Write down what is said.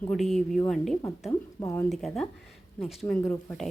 గుడి వ్యూ అండి, మొత్తం బాగుంది కదా. నెక్స్ట్ మేము గ్రూప్ ఫోటో.